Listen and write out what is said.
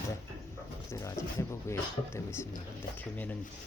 그대로 아직 회복이 되고 있습니다. 근데 개미는